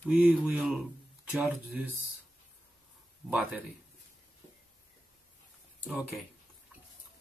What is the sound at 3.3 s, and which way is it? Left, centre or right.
Speech, centre.